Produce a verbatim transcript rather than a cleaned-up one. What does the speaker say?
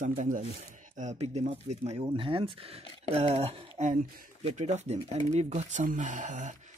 Sometimes I'll uh, pick them up with my own hands uh, and get rid of them. And we've got some uh,